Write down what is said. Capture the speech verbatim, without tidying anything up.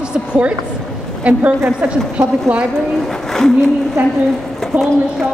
Supports and programs such as public libraries, community centers, homeless shelters.